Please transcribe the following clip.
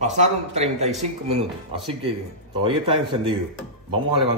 Pasaron 35 minutos, así que todavía está encendido. Vamos a levantar.